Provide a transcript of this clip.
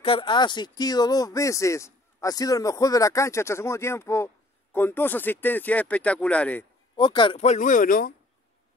Oscar ha asistido dos veces, ha sido el mejor de la cancha hasta el segundo tiempo, con dos asistencias espectaculares. Oscar fue el nuevo, ¿no?